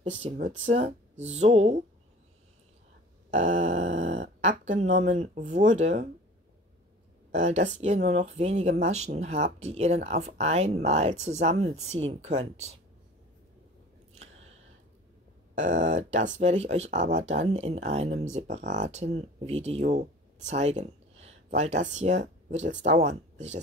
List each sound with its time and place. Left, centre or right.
0.4 s speech: right
1.1 s speech: right
1.4 s speech: right
3.3 s speech: right
7.3 s speech: right
15.5 s speech: right